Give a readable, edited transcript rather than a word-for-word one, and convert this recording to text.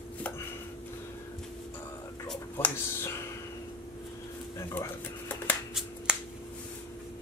Draw for place. And go ahead.